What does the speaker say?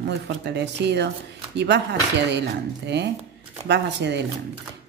Muy fortalecido y vas hacia adelante, ¿eh? Vas hacia adelante.